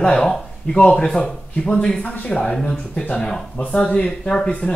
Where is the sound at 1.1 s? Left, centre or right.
Centre.